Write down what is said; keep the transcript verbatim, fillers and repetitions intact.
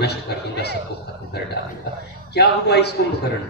नष्ट कर दूंगा, सबको खत्म कर डालूंगा। क्या हुआ इस कुंभकर्ण?